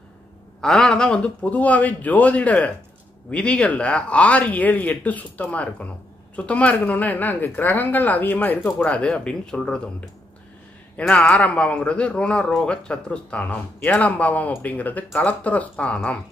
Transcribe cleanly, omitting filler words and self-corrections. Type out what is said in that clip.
அதனால தான் வந்து பொதுவாகவே ஜோதிட விதிகளில் 6, 7, 8 சுத்தமாக இருக்கணும். சுத்தமாக இருக்கணும்னா என்ன, அங்கே கிரகங்கள் அதிகமாக இருக்கக்கூடாது அப்படின்னு சொல்கிறது உண்டு. ஏன்னா 6ஆம் பாவங்கிறது ருண ரோக சத்ருஸ்தானம், 7ஆம் பாவம் அப்படிங்கிறது கலத்திரஸ்தானம்.